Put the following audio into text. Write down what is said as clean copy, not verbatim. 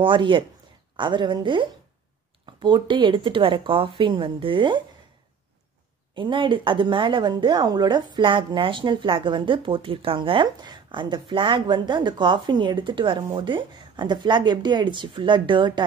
Warrior அவரை வந்து போட்டு எடுத்துட்டு வர காஃபின் வந்து என்ன ஆயிடு, அது மேலே வந்து அவங்களோட ஃப்ளாக், நேஷ்னல் ஃப்ளாகை வந்து போத்திருக்காங்க. அந்த ஃப்ளாக் வந்து அந்த காஃபின் எடுத்துட்டு வரும்போது அந்த ஃப்ளாக் எப்படி ஆயிடுச்சு? ஃபுல்லாக டர்ட்.